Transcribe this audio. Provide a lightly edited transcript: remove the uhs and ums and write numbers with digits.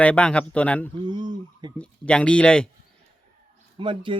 อะไรบ้างครับตัวนั้น อย่างดีเลย มันจะ